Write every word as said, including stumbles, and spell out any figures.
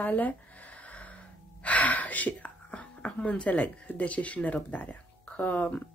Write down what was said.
Și acum înțeleg de ce și nerăbdarea. Că